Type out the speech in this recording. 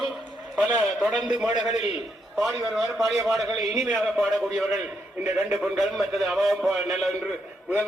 பல தொடர்ந்து மேடைகளில் பாடி வருவார். பாடிய பாடல்களை இனிமையாக பாடக்கூடியவர்கள் இந்த ரெண்டு பெண்களும். மற்றது அவாவும் நல்ல என்று முதல்.